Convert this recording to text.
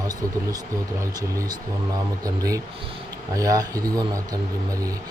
స్తుతులు స్తోత్రాలు చెల్లిస్తూ ఉన్నాము తండ్రి. అయా, ఇదిగో నా తండ్రి, మరి.